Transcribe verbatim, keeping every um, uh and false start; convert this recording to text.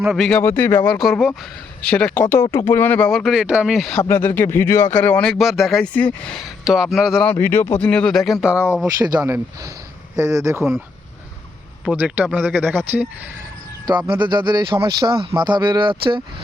আমরা বিঘাপতি ব্যবহার করব, সেটা কতটুকু পরিমাণে ব্যবহার করি এটা আমি আপনাদেরকে ভিডিও আকারে অনেকবার দেখাইছি। তো আপনারা যারা আমার ভিডিও প্রতিনিয়ত দেখেন তারা অবশ্যই জানেন। এই যে দেখুন প্রজেক্টটা আপনাদেরকে দেখাচ্ছি। তো আপনাদের যাদের এই সমস্যা মাথা বের হয়ে যাচ্ছে।